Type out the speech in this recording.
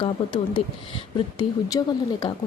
కాబోతూ ఉంది. వృత్తి ఉద్యోగంలోనే కాకుండా.